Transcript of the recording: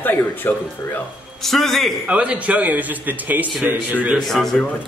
I thought you were choking for real. Susie! I wasn't choking, it was just the taste of it. Should we give Susie one?